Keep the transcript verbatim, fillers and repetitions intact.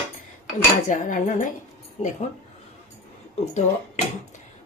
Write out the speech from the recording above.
ভাজা, রান্না নয়। দেখুন তো।